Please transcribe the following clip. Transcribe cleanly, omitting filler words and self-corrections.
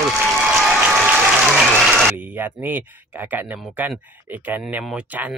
Lihat nih, kakak nemukan ikan nemo.